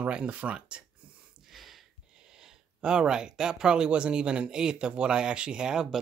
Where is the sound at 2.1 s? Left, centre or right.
Centre.